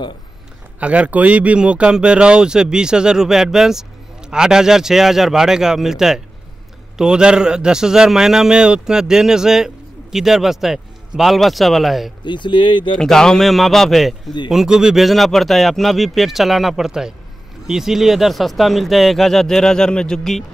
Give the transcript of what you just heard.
अगर कोई भी मुकाम पे रहो उसे 20,000 रुपये एडवांस, 8,000 6,000 भाड़े का मिलता है। तो उधर 10,000 महीना में उतना देने से किधर बचता है? बाल बच्चा वाला है, इसलिए इधर गांव में माँ बाप है, उनको भी भेजना पड़ता है, अपना भी पेट चलाना पड़ता है। इसीलिए इधर सस्ता मिलता है, 1,000 1,500 में झुग्गी।